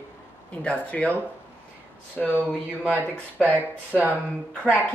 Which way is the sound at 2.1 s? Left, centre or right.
Left.